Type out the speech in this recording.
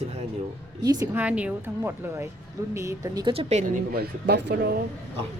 25 นิ้ว 25 นิ้วทั้งหมดเลย รุ่นนี้ตัวนี้ก็จะเป็น อันนี้ประมาณ18 Buffalo อ๋อ